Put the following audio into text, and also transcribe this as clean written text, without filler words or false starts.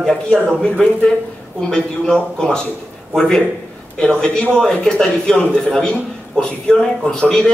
De aquí al 2020, un 21,7%. Pues bien, el objetivo es que esta edición de FENAVIN posicione, consolide